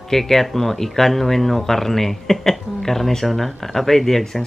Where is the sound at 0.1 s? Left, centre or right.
Centre.